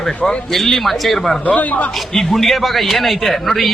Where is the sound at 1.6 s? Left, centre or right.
Left.